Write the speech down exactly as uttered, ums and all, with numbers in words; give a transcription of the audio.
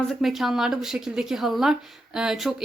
Yazlık mekanlarda bu şekildeki halılar çok